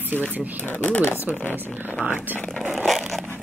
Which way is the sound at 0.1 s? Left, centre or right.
Left.